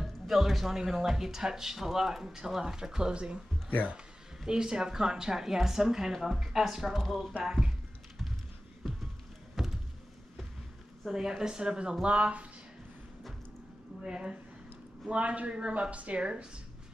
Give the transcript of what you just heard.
Builders won't even let you touch the lot until after closing. Yeah. They used to have contract, yeah, some kind of a escrow holdback. So they have this set up as a loft with laundry room upstairs.